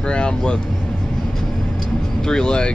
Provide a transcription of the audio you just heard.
Around with three legs.